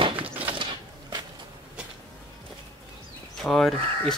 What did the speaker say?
और इस।